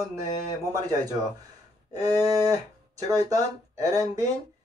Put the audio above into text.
네, 뭔 말인지 알죠? 제가 일단 LN빈.